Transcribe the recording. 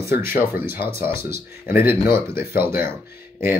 The third shelf were these hot sauces, and I didn't know it, but they fell down. And